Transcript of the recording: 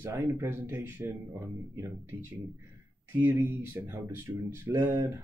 Design a presentation on, teaching theories and how do students learn.